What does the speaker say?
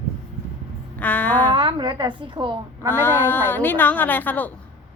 อ่า พร้อมเหลือแต่ซี่โครงมันไม่ได้ถ่ายรูป นี่น้องอะไรคะลูก?